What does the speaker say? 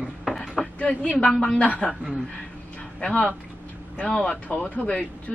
就硬邦邦的。然后我头特别就。